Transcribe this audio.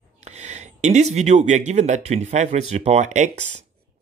In this video, we are given that 25 raised to the power x.